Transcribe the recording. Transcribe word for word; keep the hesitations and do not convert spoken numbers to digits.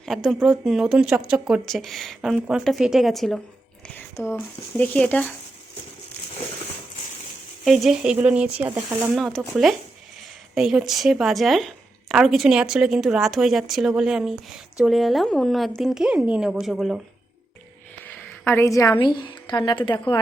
একদম পুরো নতুন চকচক করছে, কারণ কোনো একটা ফেটে গেছিলো। তো দেখি এটা, এই যে এইগুলো নিয়েছি, আর দেখালাম না অত খুলে। এই হচ্ছে বাজার। আরও কিছু নেওয়ার ছিল কিন্তু রাত হয়ে যাচ্ছিলো বলে আমি চলে এলাম, অন্য একদিনকে নিয়ে নেবো সেগুলো। আর এই যে আমি ঠান্ডাতে দেখো।